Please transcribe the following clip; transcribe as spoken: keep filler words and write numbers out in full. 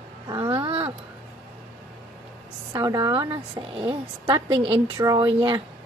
Đó, sau đó nó sẽ starting Android nha.